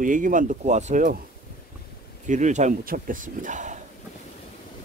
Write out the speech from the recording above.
얘기만 듣고 와서요, 길을 잘 못 찾겠습니다.